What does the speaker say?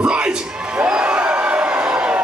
Right!